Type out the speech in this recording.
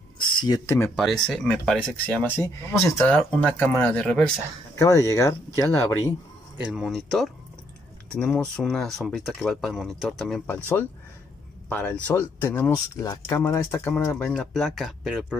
7 me parece que se llama así. Vamos a instalar una cámara de reversa. Acaba de llegar, ya la abrí. El monitor. Tenemos una sombrita que va para el monitor, también para el sol. Para el sol tenemos la cámara. Esta cámara va en la placa, pero el